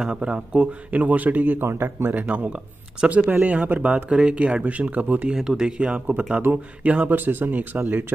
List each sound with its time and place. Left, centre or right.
0.1 s speech: right
1.7 s speech: right
2.2 s speech: right
4.6 s speech: right
5.3 s speech: centre
5.9 s speech: right
6.5 s speech: right
6.8 s speech: right